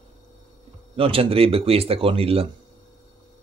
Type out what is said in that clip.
Non ci andrebbe questa con il.